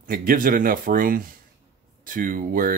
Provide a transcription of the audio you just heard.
It gives it enough room to where